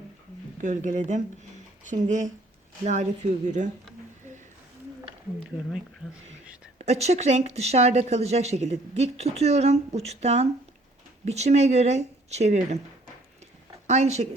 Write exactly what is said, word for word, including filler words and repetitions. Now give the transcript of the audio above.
Gölgeledim. Şimdi lale figürü. Görmek biraz zor işte. Açık renk dışarıda kalacak şekilde dik tutuyorum. Uçtan biçime göre çevirdim. Aynı şekilde.